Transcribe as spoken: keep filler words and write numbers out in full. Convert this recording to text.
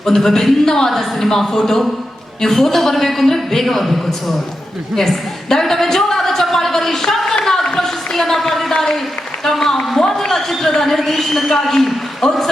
ಒಂದು ವಿಭಿನ್ನವಾದ cinema photo. ನೀವು ಫೋಟೋ ಬರಬೇಕು ಅಂದ್ರೆ ಬೇಗ ಬರಬೇಕು. ಸೊ ಎಸ್, ದಯವಿಟ್ಟು ಒಮ್ಮೆ ಜೋರಾದ ಚಪ್ಪಾಳೆ ಬರಲಿ. ಶಂಕರ್ ನಾಗ್ ಪ್ರಶಸ್ತಿಯನ್ನ ಪಡೆದಿದ್ದಾರೆ ತಮ್ಮ ಮೊದಲ ಚಿತ್ರದ ನಿರ್ದೇಶನಕ್ಕಾಗಿ. ಉತ್ಸವ.